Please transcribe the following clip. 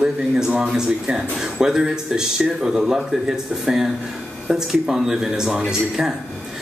Living as long as we can. Whether it's the shit or the luck that hits the fan, let's keep on living as long as we can.